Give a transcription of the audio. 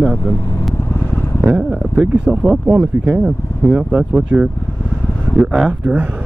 Nothing. Yeah, pick yourself up one if you can. You know, if that's what you're after.